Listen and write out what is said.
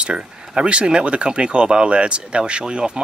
I recently met with a company called Violeds that was showing off